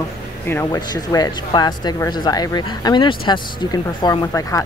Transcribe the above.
You know, which is which, plastic versus ivory. I mean, there's tests you can perform with like hot